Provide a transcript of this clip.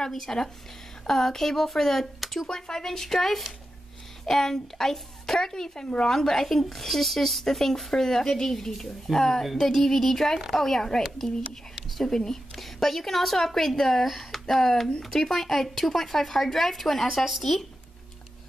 Probably SATA cable for the 2.5-inch drive. And I correct me if I'm wrong, but I think this is the thing for the DVD drive. The DVD drive. Oh yeah, right, DVD drive. Stupid me. But you can also upgrade the 2.5 hard drive to an SSD.